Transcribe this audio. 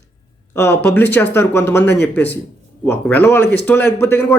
Publish చేస్తారు కొంతమంది అని చెప్పేసి. ఒకవేళ వాళ్ళకి ఇష్టం లేకపోతే కనుక.